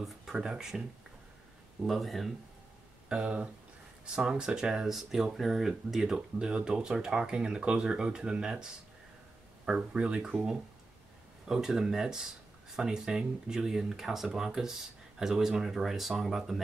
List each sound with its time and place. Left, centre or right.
0.0 s speech: centre
1.9 s speech: centre
3.1 s speech: centre
9.7 s speech: centre
11.4 s speech: centre